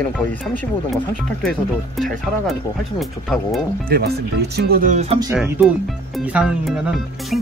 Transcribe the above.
거의 35도, 뭐 38도에서도 잘 살아가지고 활성도 좋다고. 네, 맞습니다. 이 친구들 32도 이상이면은 충분히.